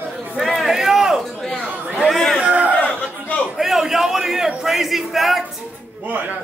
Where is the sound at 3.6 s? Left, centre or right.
Centre.